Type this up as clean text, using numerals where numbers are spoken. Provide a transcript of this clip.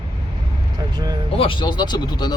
Także O właśnie, oznaczymy tutaj na